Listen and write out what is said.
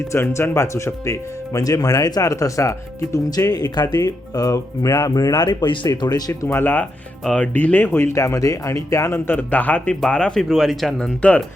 चणचण भासू शकते. म्हणजे म्हणायचा अर्थ असा की तुमचे एखादे मिळणारे पैसे थोडेसे तुम्हाला डिले होईल त्यामध्ये आणि त्यानंतर 10 ते 12 फेब्रुवारीच्या नंतर.